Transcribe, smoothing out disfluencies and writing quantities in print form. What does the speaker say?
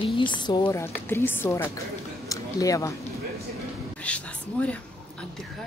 3:40, 3:40 лево. Пришла с моря, отдыхать.